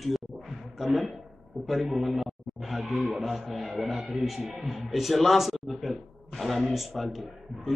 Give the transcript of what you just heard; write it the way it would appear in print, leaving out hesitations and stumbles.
O quand même ko pari mo ganduɗa ha joni waɗaka réussir. Et je lance un appel à la municipalité. Ko.